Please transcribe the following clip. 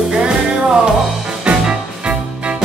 Game on.